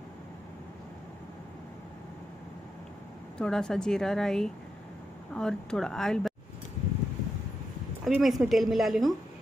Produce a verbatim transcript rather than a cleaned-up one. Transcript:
थोड़ा सा जीरा राई और थोड़ा ऑयल। अभी मैं इसमें तेल मिला ली हूँ।